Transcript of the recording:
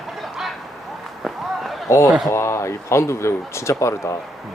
와, 이 바운드 진짜 빠르다.